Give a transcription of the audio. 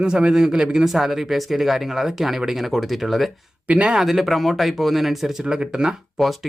സമയത്ത് നിങ്ങൾക്ക് ലഭിക്കുന്ന salary, pay scale കാര്യങ്ങൾ അതൊക്കെയാണ് ഇവിടെ ഇങ്ങനെ കൊടുത്തിട്ടുള്ളത്. പിന്നെ അതിൽ പ്രൊമോട്ടായി പോകുന്നതിനനുസരിച്ചുള്ള കിട്ടുന്ന പോസ്റ്റ്.